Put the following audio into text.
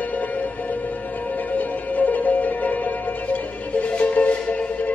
(no speech)